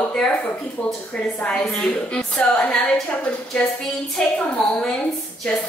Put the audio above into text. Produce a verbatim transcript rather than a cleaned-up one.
There for people to criticize you. So another tip would just be take a moment just.